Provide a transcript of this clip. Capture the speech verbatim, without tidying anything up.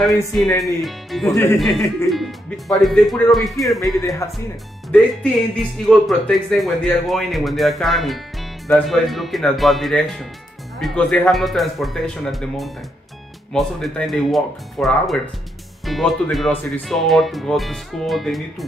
Haven't seen any eagle like this. But if they put it over here, maybe they have seen it. They think this eagle protects them when they are going and when they are coming. That's why it's looking at what direction. Because they have no transportation at the mountain. Most of the time they walk for hours to go to the grocery store, to go to school. They need to